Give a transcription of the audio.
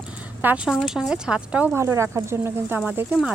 তার সঙ্গে সঙ্গে ছাদটাও ভালো রাখার জন্য কিন্তু আমাদেরকে।